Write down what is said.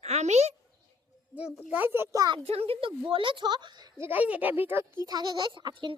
আমি গাইস একটু একজন কিন্তু বলেছ যে গাইস এটার ভিতর কি থাকে গাইস, আজকে।